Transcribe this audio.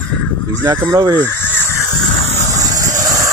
He's not coming over here.